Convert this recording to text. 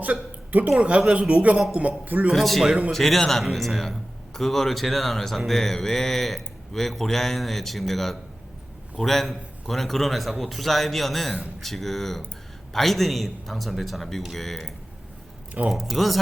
돌덩어리 가져와서 녹여갖고 막 분류하고 그렇지. 막 이런 거. 재련하는 회사야. 그거를 재련하는 회사인데 왜 고려아연에 지금 내가 고려아연 그런 회사고 투자 아이디어는 지금 바이든이 당선됐잖아, 미국에. 이건.